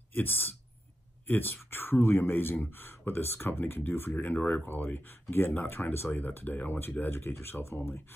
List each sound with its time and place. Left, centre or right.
0.1 s speech: left
4.4 s speech: left
4.6 s speech: left
6.0 s speech: left